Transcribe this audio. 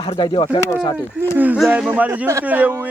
હરગાઈ દેવા પેટ્રોલ સાથે. સાહેબ, અમારે જીવતું રહેવું.